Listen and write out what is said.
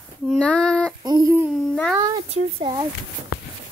Not too fast.